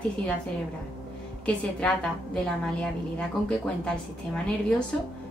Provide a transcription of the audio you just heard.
Plasticidad cerebral, que se trata de la maleabilidad con que cuenta el sistema nervioso.